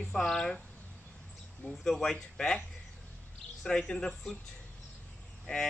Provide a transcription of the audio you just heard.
5, move the weight back, straighten the foot.